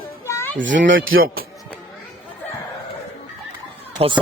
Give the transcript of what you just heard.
Üzülmek yok. Hasan.